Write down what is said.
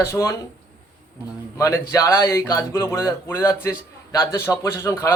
প্রশাসন মানে যারা এই কাজগুলো করে যাচ্ছে, রাজ্যের সব প্রশাসন খারাপ।